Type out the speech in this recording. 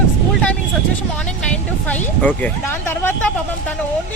School timings వచ్చేసి morning 9 to 5. దాని తర్వాత పాపం తను ఓన్లీ